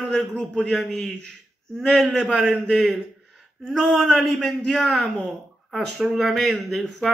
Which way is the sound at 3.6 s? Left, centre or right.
Centre.